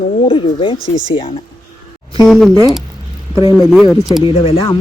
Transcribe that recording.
100 രൂപയും CC ആണ്. ഫീലിന്റെ ഇത്രയും വലിയ ഒരു ചെടിയുടെ വില.